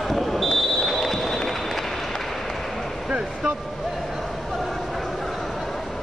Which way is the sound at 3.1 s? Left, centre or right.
Right.